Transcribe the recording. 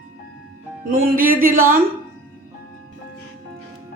নুন দিয়ে দিলাম।